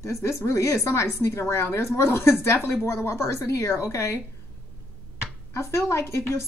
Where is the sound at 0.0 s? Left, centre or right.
Left.